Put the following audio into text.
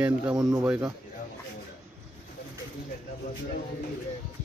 इनका मन्नू भाई का।